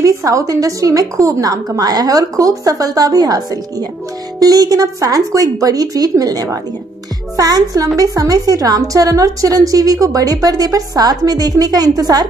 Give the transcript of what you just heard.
भी south industry में खूब नाम कमाया है और खूब सफलता भी हासिल की है। लेकिन अब फैंस को एक बड़ी ट्रीट मिलने वाली है। फैंस लंबे समय से रामचरण और चिरंजीवी को बड़े पर्दे पर साथ में देखने का इंतजार।